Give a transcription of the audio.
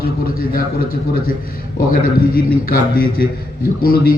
করেছে, যা করেছে করেছে, ওকে একটা ভিজিটিং কার্ড দিয়েছে যে কোনোদিন।